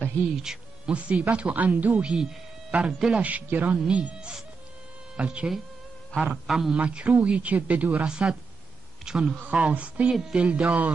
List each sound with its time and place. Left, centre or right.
0.4 s insect: centre
0.9 s speech: right
2.0 s speech: centre
3.2 s speech: right
6.3 s a man's voice: centre
6.7 s speech: centre
8.1 s a man's voice: centre
10.1 s speech: centre